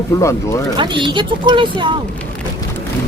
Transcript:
별로 안 좋아해. 아니, 이게 초콜릿이야.